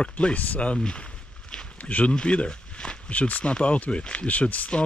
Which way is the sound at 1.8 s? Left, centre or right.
Left.